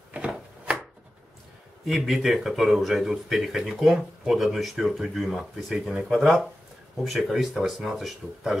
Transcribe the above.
И биты, которые уже идут с переходником под 1/4 дюйма, присоединительный квадрат. Общее количество 18 штук. Также